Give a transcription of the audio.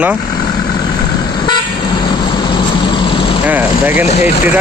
না। হ্যাঁ দেখেন এই।